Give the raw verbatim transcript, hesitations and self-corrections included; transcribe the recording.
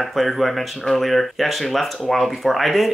Player who I mentioned earlier, he actually left a while before I did.